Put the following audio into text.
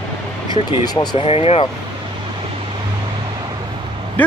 Tricky just wants to hang out.